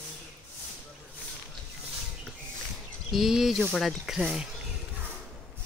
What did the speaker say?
ये जो बड़ा दिख रहा है।